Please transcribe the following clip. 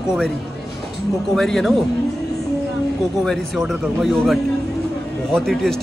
कोकोवेरी है ना वो, कोकोवेरी से ऑर्डर करूँगा योगर्ट, बहुत ही टेस्टी।